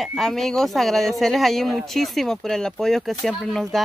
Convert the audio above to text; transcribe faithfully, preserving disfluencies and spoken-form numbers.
Amigos, agradecerles allí muchísimo por el apoyo que siempre nos dan.